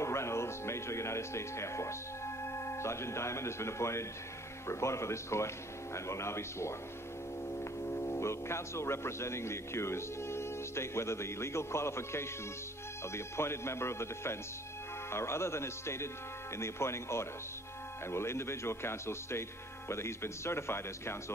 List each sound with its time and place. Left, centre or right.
0.0 s speech: left